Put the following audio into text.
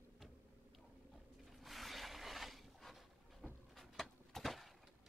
(no speech)